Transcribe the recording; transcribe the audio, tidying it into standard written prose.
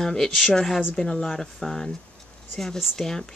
It sure has been a lot of fun. See, I have a stamp.